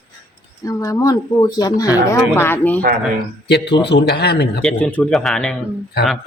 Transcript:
จังว่าม่อนปู่เขียนให้แล้วบาดนี้ 51 700 กับ 51 ครับ 700 กับ 51 ครับ อ่ะ